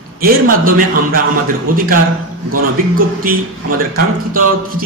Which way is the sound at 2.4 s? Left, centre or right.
Right.